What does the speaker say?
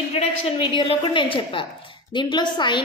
Introduction వీడియోలో కూడా నేను చెప్పాను. దీంట్లో సైన్.